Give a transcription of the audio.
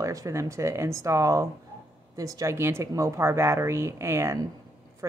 for them to install this gigantic Mopar battery and for